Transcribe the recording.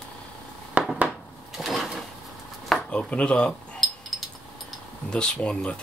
Open it up. And this one, I